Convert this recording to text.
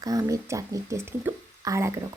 আমের চাটনির টেস্ট কিন্তু আর এক রকম।